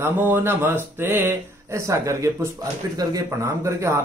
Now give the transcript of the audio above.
नमो नमस्ते, ऐसा करके पुष्प अर्पित करके प्रणाम करके हाथ।